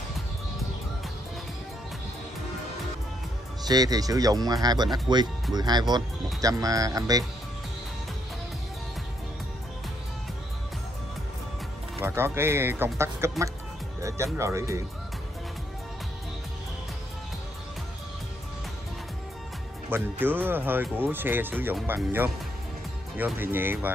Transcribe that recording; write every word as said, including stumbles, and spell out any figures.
Xe thì sử dụng hai bình ắc quy mười hai vôn một trăm ampe và có cái công tắc cúp mắt để tránh rò rỉ điện. Bình chứa hơi của xe sử dụng bằng nhôm, nhôm thì nhẹ và